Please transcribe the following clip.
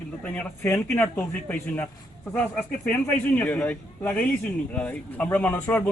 কিন্তু তাইন একটা ফ্যান কিনার তৌফিক পাইছইন না। চাচা, আজকে ফ্যান পাইছইন নি আপনি? জি, পাইছি। লাগাইলিছইন নি? লাগাই। আমরা মানব সেবার।